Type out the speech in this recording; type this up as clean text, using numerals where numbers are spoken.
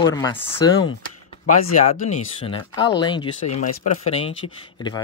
Formação baseado nisso, né? Além disso aí, mais para frente, ele vai